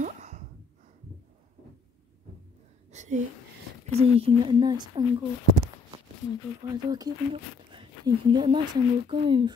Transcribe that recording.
See, because then you can get a nice angle. Oh my god, why do I keep on dropping? You can get a nice angle going.